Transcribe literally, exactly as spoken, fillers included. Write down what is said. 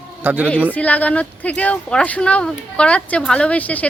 তার জন্য কি মনে- এসি লাগানোর থেকেও পড়াশোনা করাচ্ছে ভালোবেসে।